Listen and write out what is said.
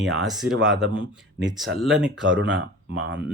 ఆశీర్వాదము, నీ చల్లని కరుణ మా.